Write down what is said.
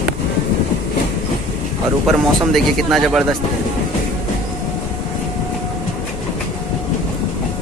और ऊपर मौसम देखिए कितना ज़बरदस्त है।